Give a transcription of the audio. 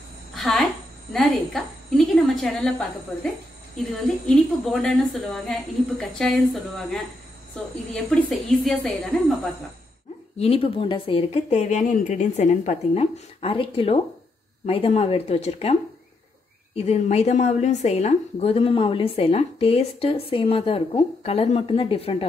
Hi, நான் ரேகா. இன்னைக்கு நம்ம சேனல்ல பார்க்க போகிறது இது வந்து இனிப்பு போண்டான்னு சொல்லுவாங்க, இனிப்பு கச்சாயன்னு சொல்லுவாங்க. ஸோ இது எப்படி ஈஸியாக செய்யலாம்னு நம்ம பார்க்கலாம். இனிப்பு போண்டா செய்யறதுக்கு தேவையான இன்க்ரீடியன்ஸ் என்னன்னு பார்த்தீங்கன்னா, 1/2 கிலோ மைதா மாவு எடுத்து வச்சுருக்கேன். இது மைதா மாவுலையும் செய்யலாம், கோதுமை மாவுலையும் செய்யலாம். டேஸ்ட்டு சேமாக தான் இருக்கும், கலர் மட்டும்தான் டிஃப்ரெண்ட்டாக.